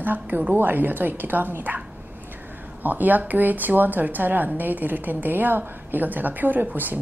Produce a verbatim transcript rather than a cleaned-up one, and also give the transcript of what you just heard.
학교로 알려져 있기도 합니다. 어, 이 학교의 지원 절차를 안내해 드릴 텐데요. 이건 제가 표를 보시면